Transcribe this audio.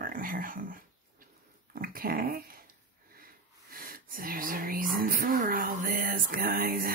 Okay. So there's a reason for all this, guys.